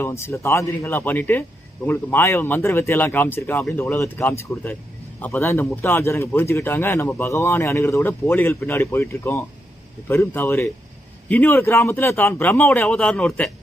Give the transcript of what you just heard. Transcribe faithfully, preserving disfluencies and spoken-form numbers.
சில தாந்திரிகங்கள்லாம் பண்ணிட்டு உங்களுக்கு மாய மந்திர வித்தையெல்லாம் காமிச்சிருக்கான் அப்படின்னு இந்த உலகத்துக்கு காமிச்சு கொடுத்தாரு. அப்பதான் இந்த முட்டாள் ஜனங்க புரிஞ்சுக்கிட்டாங்க, நம்ம பகவானை அணுகிறத விட போலிகள் பின்னாடி போயிட்டு இருக்கோம், இது பெரும் தவறு. இனி ஒரு கிராமத்துல தான் பிரம்மாவுடைய அவதாரம்னு ஒருத்தன்.